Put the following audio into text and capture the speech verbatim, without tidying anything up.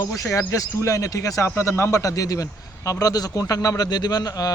অবশ্যই address to লাইনে, ঠিক আছে, আপনাদের নাম্বারটা দিয়ে দিবেন, আপনাদের কন্ট্যাক্ট নাম্বারটা দিয়ে দিবেন।